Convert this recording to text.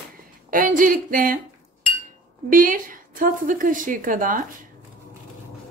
Öncelikle bir tatlı kaşığı kadar.